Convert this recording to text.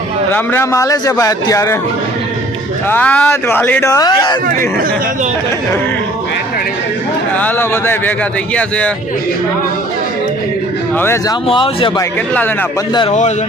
રામ રામ હાલે છે ભાઈ અત્યારે. હા, વાલીડો. હાલો, બધા ભેગા થઈ ગયા છે. હવે જામો આવશે ભાઈ. કેટલા જણા? 15-16 જણા.